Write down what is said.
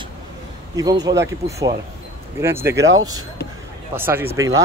E vamos rodar aqui por fora. Grandes degraus, passagens bem largas.